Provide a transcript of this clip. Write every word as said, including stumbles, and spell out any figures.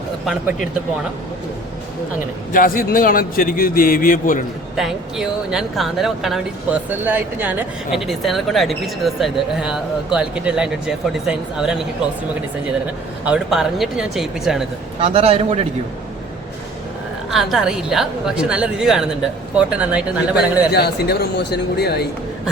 പണപ്പെട്ടി എടുത്ത് പോകണം, അങ്ങനെ. ജാസി ഇന്ന് കാണാൻ ശരിക്കും ദേവിയെ പോലെ ഉണ്ട്. Thank you. ഞാൻ കാന്തര കാണാൻ വേണ്ടി പേഴ്സണലായിട്ട് ഞാൻ എന്റെ ഡിസൈനറെ കൊണ്ട് അടുപ്പിച്ച ഡ്രസ്സായത്. ക്വാളിറ്റിയുള്ള എന്റെ J four designs, അവരാണ് എനിക്ക് കോസ്റ്റ്യൂം ഒക്കെ ഡിസൈൻ ചെയ്തിരുന്നത്. അവരോട് പറഞ്ഞിട്ട് ഞാൻ ചെയ്യിപ്പിച്ചാണിത്. കാന്താര ആയിരം കോടി അടിക്കുമോ? അതറിയില്ല, പക്ഷെ നല്ല റിവ്യൂ കാണുന്നുണ്ട്. ഫോട്ടോ നന്നായിട്ട് നല്ല പടങ്ങൾ വരട്ടെ. ജാസിന്റെ പ്രൊമോഷനും കൂടി ആയി.